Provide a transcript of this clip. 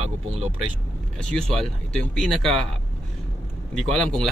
Bago pong low pressure. As usual, ito yung pinaka, hindi ko alam kung